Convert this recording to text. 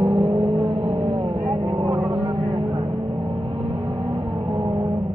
Eddig gyorsan a többieknek.